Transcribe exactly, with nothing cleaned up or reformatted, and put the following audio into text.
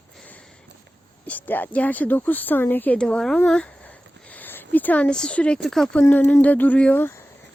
İşte gerçi dokuz tane kedi var ama bir tanesi sürekli kapının önünde duruyor.